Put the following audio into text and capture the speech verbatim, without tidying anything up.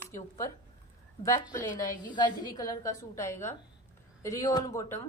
के ऊपर back plane आएगी, गाजरी कलर का सूट आएगा, रियोन बॉटम।